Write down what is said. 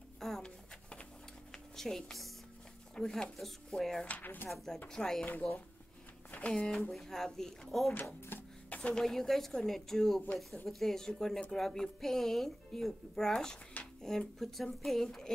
shapes. We have the square, we have the triangle, and we have the oval. So what you guys gonna do with this, you're gonna grab your paint, your brush, and put some paint.